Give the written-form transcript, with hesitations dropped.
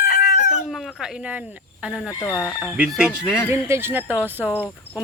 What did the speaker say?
Itong mga kainan, ano na to ah. Vintage na yan. Vintage na to. So, kung